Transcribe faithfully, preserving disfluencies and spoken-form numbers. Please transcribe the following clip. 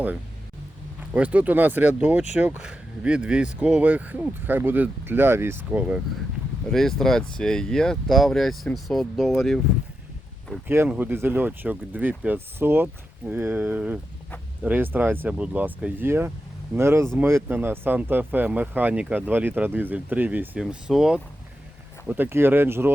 Ось тут у нас рядочок від військових, ну, хай буде для військових. Реєстрація є, Таврія сімсот доларів, Кенгу дизельочок дві тисячі п'ятсот. Е, Реєстрація, будь ласка, є. Нерозмитнена Санта-Фе механіка два літра дизель три тисячі вісімсот. Отакий Range.